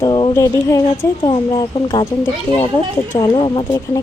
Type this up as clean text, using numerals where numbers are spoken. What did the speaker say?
তো রেডি হয়ে গেছে। তো আমরা এখন গাজন দেখতে যাবো। তো চলো আমাদের এখানে।